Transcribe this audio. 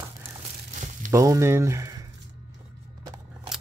Bowman.